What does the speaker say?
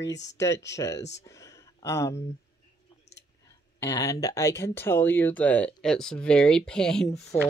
Stitches. And I can tell you that it's very painful.